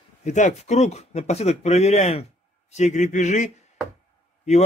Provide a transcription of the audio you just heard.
Итак, в круг напоследок проверяем все крепежи. И